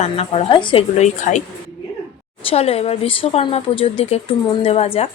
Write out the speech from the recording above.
রান্না করা হয় সেগুলোই খাই। চলো এবার বিশ্বকর্মা পুজোর দিকে একটু মন দেওয়া যাক।